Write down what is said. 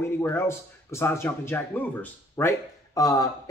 Anywhere else besides Jumpin' Jack Movers, right?